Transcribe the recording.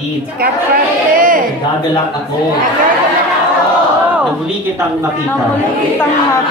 Kapatid. Nagagalak ako. Na muli kitang makita. Na muli kitang.